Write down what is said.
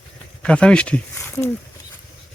কাঁচা মিষ্টি।